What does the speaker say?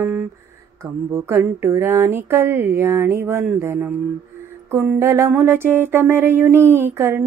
కంబుకంటురాని కళ్యాణి వందనం. కుండలముల చేత మెరయుని కర్ణ.